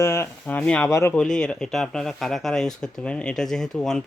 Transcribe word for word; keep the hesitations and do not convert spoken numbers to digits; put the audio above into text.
আমি আবারও বলি, এটা আপনারা কারা কারা ইউজ করতে পারেন। এটা যেহেতু ওয়ান।